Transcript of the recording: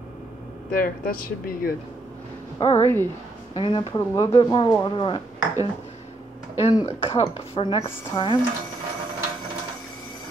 There, that should be good. Alrighty, I'm gonna put a little bit more water in the cup for next time.